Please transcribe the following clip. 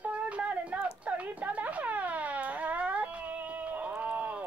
Not enough.